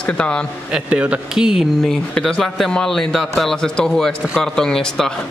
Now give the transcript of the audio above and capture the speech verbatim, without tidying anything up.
Lasketaan, ettei ota kiinni. Pitäisi lähteä malliin tällaisesta ohuesta kartongista.